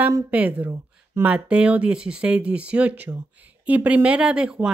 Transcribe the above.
San Pedro, Mateo 16:18 y Primera de Juan.